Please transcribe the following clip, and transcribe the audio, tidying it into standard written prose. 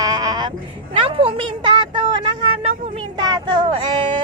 บน้องภูมินตาโตนะครับ น้องภูมินตาโตเอ